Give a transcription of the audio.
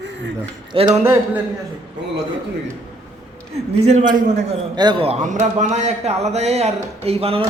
এই দেখুন, প্লেট নিয়ে আসো। তোমার লজ্জা পাচ্ছ নাকি? নিজের বাড়ি মনে করো। এই দেখো, আমরা বানাই একটা আলাদা আর এই বানানো।